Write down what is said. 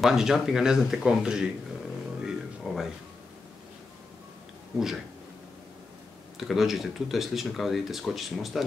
Bungee jumpinga ne znate ko vam drži ovaj uže. Tako kad dođete tu, to je slično kao da idete skočiti s mosta.